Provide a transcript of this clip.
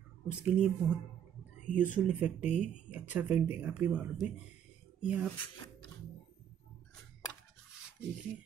उसके लिए बहुत यूज़फुल इफेक्ट है ये, अच्छा इफेक्ट देगा आपके बालों पे। ये आप देखिए।